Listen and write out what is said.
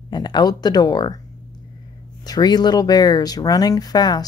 And out the door. Three little bears running fast.